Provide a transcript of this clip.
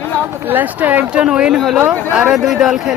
লাস্টে একজন উইন হলো, আরো দুই দল খেল।